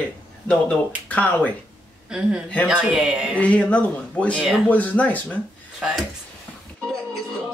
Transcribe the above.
No, Conway. Mm-hmm. Him too. Yeah. He another one. Boys, them boys is nice, man. Facts.